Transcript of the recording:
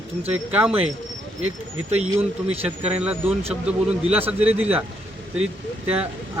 तुमचं एक काम आहे, एक इथं येऊन तुम्ही शेतकऱ्यांना दोन शब्द बोलून दिलासा जरी दिला तरी त्या.